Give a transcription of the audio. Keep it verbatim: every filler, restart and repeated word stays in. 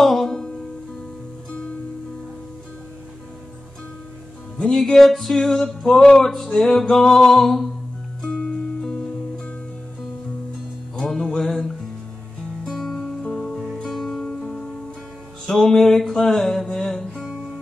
When you get to the porch, they're gone on the wind. So Mary, climb in.